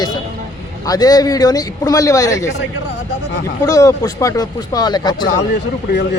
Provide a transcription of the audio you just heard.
చేశారు. అదే వీడియోని ఇప్పుడు మళ్ళీ వైరల్ చేశారు. ఇప్పుడు పుష్ప వాళ్ళే ఖచ్చితంగా. చేశారు, ఇప్పుడు వీళ్ళు.